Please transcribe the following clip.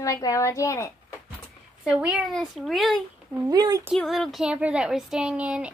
My Grandma Janet. So we are in this really, really cute little camper that we're staying in.